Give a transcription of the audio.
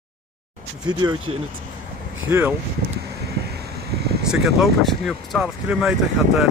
Een videootje in het geel. Dus ik aan het lopen, ik zit nu op 12 kilometer. Ik ga het